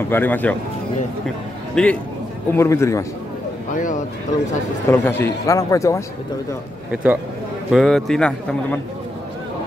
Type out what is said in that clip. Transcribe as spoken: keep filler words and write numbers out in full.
Bari Mas yo. Nggih. Niki umur pinten iki, Mas? Paling telung sasi. Telung sasi. Lanang wedok, Mas? Wedok-wedok. Wedok betina, teman-teman.